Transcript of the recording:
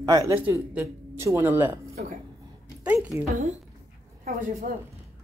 All right, let's do the two on the left. Okay. Thank you. Uh-huh. How was your float?